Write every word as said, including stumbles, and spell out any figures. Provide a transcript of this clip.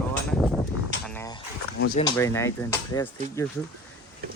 હોવાના. અને હું છે ને ભાઈ, નાહી ધોઈને ફ્રેશ થઈ ગયો છું.